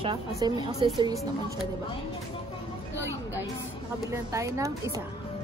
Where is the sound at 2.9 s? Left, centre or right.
Centre.